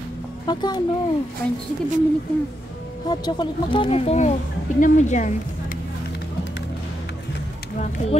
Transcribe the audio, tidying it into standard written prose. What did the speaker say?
Magkano? French, sige, bumili ka. Hot chocolate, magkano to? Tignan mo dyan. Rocky.